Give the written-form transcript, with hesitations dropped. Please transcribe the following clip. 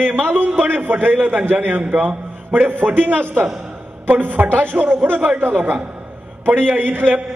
बेमालूमपणे फटयलें तांच्यांनी आमकां. म्हणजे फटींग आसतात पण फटाश्यो रोखड्यो कळटा लोकांक, पण ह्या इतले.